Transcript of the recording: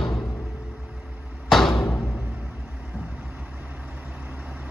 (no speech)